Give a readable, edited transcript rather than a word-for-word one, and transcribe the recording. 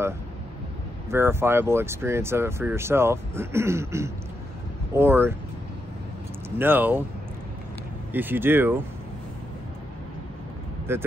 verifiable experience of it for yourself, or know, if you do, that